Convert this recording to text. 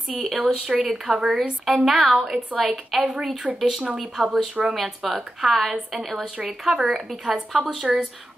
See illustrated covers, and now it's like every traditionally published romance book has an illustrated cover because publishers